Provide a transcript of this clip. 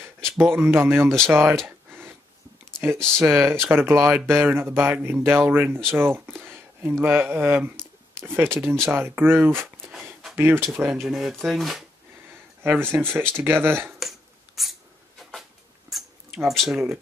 It's buttoned on the underside. It's got a glide bearing at the back in Delrin. It's all fitted inside a groove. Beautifully engineered thing. Everything fits together. Absolutely.